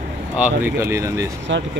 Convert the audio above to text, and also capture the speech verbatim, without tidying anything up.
आखिरी कली रंदी। सठ।